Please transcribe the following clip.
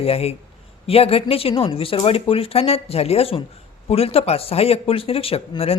आहे. या घटनेची नोंद विसरवाडी पोलीस ठाण्यात झाली असून पुढील तपास सहाय्यक पोलीस निरीक्षक नरेंद्र.